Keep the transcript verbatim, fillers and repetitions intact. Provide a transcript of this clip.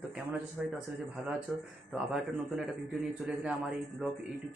তো কেমন আছো সবাই? তো আশা করছি ভালো আছো। তো আবার একটা নতুন একটা ভিডিও নিয়ে চলে এসেছিলাম আমার এই ব্লগ ইউটিউব।